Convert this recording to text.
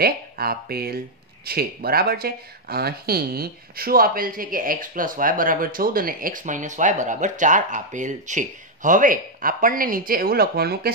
આપેલ છે, બરાબર છે? અહીં શું આપેલ છે કે x plus Y બરાબર 14 અને x minus Y બરાબર 4 આપેલ છે. હવે આપણને નીચે એવું લખવાનું કે